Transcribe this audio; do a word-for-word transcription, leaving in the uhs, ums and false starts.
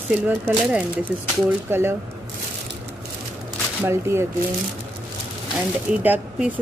Silver color and this is gold color, multi again. And ఈ duck piece.